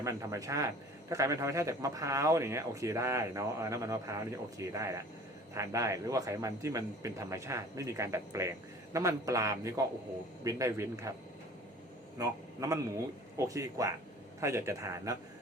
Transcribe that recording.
มันธรรมชาติ ถ้าไขมันธรรมชาติจากมะพร้าวอย่างเงี้ยโอเคได้เนาะน้ำมันมะพร้าวนี่โอเคได้ละทานได้หรือว่าไขมันที่มันเป็นธรรมชาติไม่มีการดัดแปลง น้ำมันปาล์มนี่ก็โอ้โหเว้นได้เว้นครับ เนาะน้ำมันหมูโอเคกว่า ถ้าอยากจะทานนะ